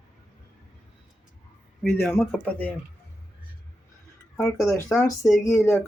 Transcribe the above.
Videomu kapatayım. Arkadaşlar, sevgiyle.